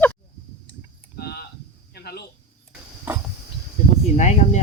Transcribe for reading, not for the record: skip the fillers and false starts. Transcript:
แคนทาโร่ เป็นคนที่ไหนครับเนี่ย